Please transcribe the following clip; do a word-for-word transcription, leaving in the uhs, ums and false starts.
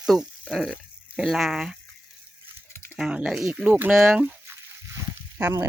ตุกเออเวลา อ้าวแล้วอีกลูกนึง ทำเหมือน